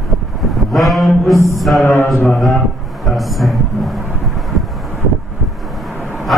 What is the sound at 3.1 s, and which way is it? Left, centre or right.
Vehicle, centre.